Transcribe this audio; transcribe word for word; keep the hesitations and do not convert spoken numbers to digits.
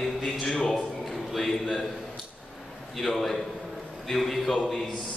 They, they do often complain that, you know, like, they'll make all these.